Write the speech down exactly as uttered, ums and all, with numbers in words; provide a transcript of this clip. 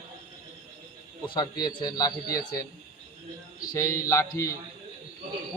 পোশাক দিয়েছেন, লাঠি দিয়েছেন। সেই লাঠি।